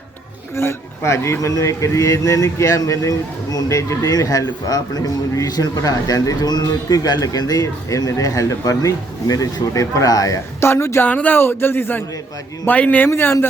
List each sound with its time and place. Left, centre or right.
0.5 s a man's voice: left
10.7 s speech: left
11.0 s speech: left
13.1 s speech: left